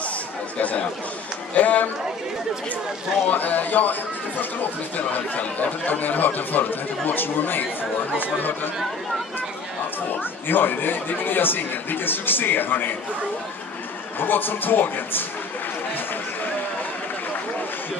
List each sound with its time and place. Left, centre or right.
0.6 s speech: left
3.3 s speech: left
10.5 s speech: left
14.2 s speech: left